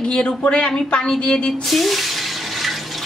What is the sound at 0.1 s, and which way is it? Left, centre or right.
Speech, left.